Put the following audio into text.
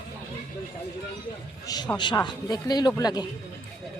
শশা দেখলেই লোভ লাগে।